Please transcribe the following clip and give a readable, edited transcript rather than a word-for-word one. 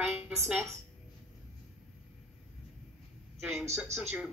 Brian Smith. James, since you